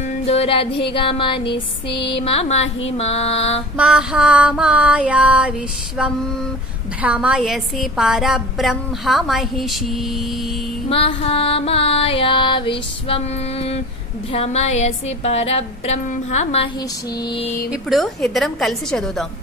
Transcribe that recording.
దురధిగమ నిస్సీమ మహిమా. మహామాయా విశ్వం భ్రమయసి పరబ్రహ్మ మహిషీ. మహామాయా విశ్వం భ్రమయసి పరబ్రహ్మ మహిషీ. ఇప్పుడు ఇద్దరం కలిసి చదువుదాం.